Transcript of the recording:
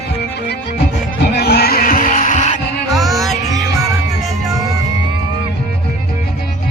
હવે.